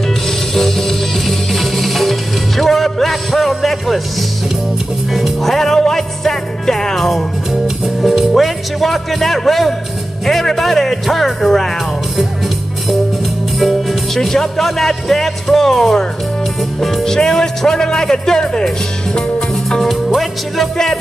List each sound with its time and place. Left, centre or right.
0.6 s music: centre
5.1 s music: centre
10.2 s speech: centre
13.6 s speech: centre
19.1 s music: centre
19.8 s music: centre